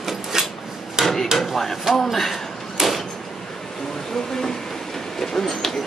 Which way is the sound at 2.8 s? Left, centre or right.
Centre.